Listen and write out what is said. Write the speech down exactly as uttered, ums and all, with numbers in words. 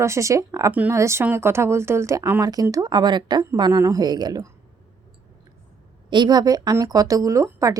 প্রসেসে আপনাদের সঙ্গে কথা বলতে বলতে আমার কিন্তু আবার একটা বানানো হয়ে গেল। এইভাবে আমি কতগুলো পাটি।